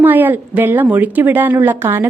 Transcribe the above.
മായാൽ വെള്ളം ഒഴുക്കിവിടാനുള്ള കാന.